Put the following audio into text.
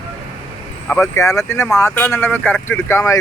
അപ്പോൾ കേരളത്തിന്റെ മാത്രം എന്നുള്ളത് കറക്റ്റ് എടുക്കാമായിരുന്നു.